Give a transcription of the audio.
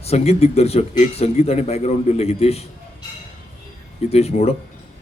संगीत दिग्दर्शक, एक संगीत आणि बॅकग्राऊंड दिलं हितेश मोडक.